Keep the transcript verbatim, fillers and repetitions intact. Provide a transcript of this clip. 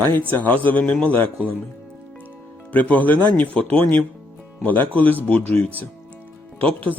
Газовими молекулами. При поглинанні фотонів молекули збуджуються, тобто.